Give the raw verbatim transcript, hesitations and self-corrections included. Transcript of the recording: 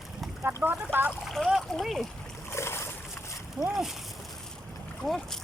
กัดบอลหรือเปล่า เออ อุ้ย อืม อืม